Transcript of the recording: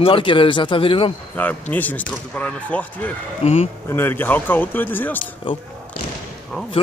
Margir hefðu sagt það fyrirfram. Já, mér sýnist Þróttur bara með flott lið. Unnu þeir ekki HK á útivelli síðast? Jú. Já.